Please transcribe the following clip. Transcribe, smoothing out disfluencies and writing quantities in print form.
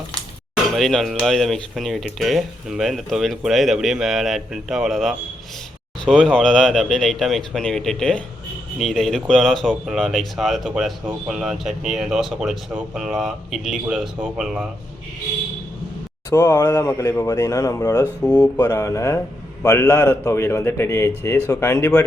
இந்த மாதிரி நல்லா இதை மிக்ஸ் பண்ணி விட்டுட்டு நம்ம இந்த துவையல் கூட இதை அப்படியே மேலே ஆட் பண்ணிட்டு அவ்வளோதான். ஸோ அவ்வளோதான். இதை அப்படியே லைட்டாக மிக்ஸ் பண்ணி விட்டுட்டு நீ இதை எது கூட வேணால் சர்வ் பண்ணலாம். லைக் சாதத்தை கூட சர்வ் பண்ணலாம், சட்னி தோசை கூட சர்வ் பண்ணலாம், இட்லி கூட சர்வ் பண்ணலாம். ஸோ அவ்வளோதான் மக்கள். இப்போ பார்த்தீங்கன்னா நம்மளோட சூப்பரான வல்லார துவையல் வந்து ரெடி ஆயிடுச்சு. ஸோ கண்டிப்பாக.